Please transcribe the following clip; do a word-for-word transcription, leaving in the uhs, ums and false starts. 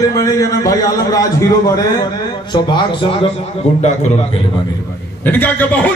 बने जना भाई आलम राज हीरो बने, सौभाग्य संग गुंडा के रोल के लिए बने। इनका के बहुत।